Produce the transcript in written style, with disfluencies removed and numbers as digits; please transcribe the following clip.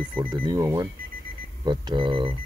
For the newer one, but.